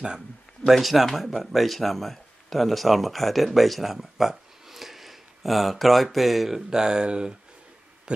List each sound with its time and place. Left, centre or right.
0.7 s speech: centre
6.7 s speech: centre